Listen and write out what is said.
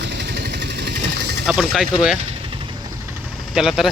आपण काय करूया त्याला तर.